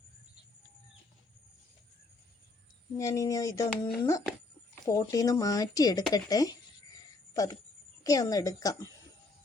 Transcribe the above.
ഞാനിനി ഇതൊന്ന് പോട്ടിൽ നിന്ന് മാറ്റിയെടുക്കട്ടെ. പതുക്കെ ഒന്ന് എടുക്കാം.